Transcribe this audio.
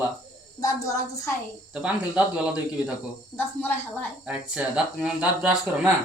দাঁত ধরা তো খাই। তো পান খেলে দাঁত গলা দিয়ে কি থাকো? দাঁত মরা হেলাই। আচ্ছা, দাঁত তুমি দাঁত ব্রাশ করো না?